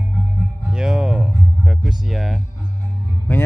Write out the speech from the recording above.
Yo, bagus ya.